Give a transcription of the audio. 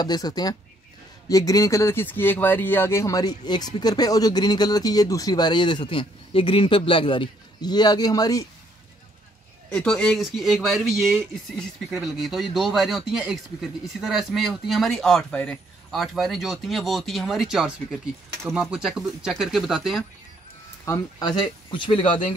आप देख सकते हैं ये ग्रीन कलर की इसकी एक वायर ये आ गई हमारी एक स्पीकर पे, और जो ग्रीन कलर की ये दूसरी वायर है, ये देख सकते हैं ये ग्रीन पे ब्लैक जा रही, ये आ गई हमारी तो एक इसकी एक वायर भी ये इस स्पीकर पे लगी। तो ये दो वायरें होती हैं एक स्पीकर की। इसी तरह इसमें होती हैं हमारी 8 वायरें। 8 वायरें जो होती हैं वो होती हैं हमारी 4 स्पीकर की। तो हम आपको चेक करके बताते हैं। हम ऐसे कुछ भी लगा देंगे।